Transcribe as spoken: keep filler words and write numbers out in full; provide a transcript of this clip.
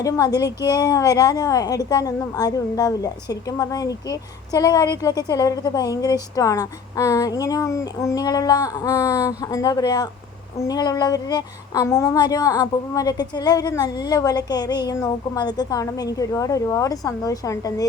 ആരും അതിലേക്ക് വരാനോ എടുക്കാനൊന്നും ആരും ഉണ്ടാവില്ല. ശരിക്കും പറഞ്ഞാൽ എനിക്ക് ചില കാര്യത്തിലൊക്കെ ചിലവരുടെ അടുത്ത് ഭയങ്കര ഇഷ്ടമാണ്. ഇങ്ങനെ ഉണ്ണികളുള്ള, എന്താ പറയുക, ഉണ്ണികളുള്ളവരുടെ അമ്മൂമ്മമാരും അപ്പൂപ്പന്മാരൊക്കെ ചിലവർ നല്ലപോലെ കെയർ ചെയ്യും, നോക്കും. അതൊക്കെ കാണുമ്പോൾ എനിക്ക് ഒരുപാട് ഒരുപാട് സന്തോഷമാണ് കേട്ടോ.